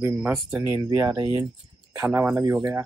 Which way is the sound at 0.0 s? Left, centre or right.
Centre.